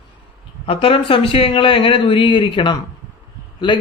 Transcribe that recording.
അത്തരം സംശയങ്ങളെ എങ്ങനെ ദൂരീകരിക്കണം, അല്ലെങ്കിൽ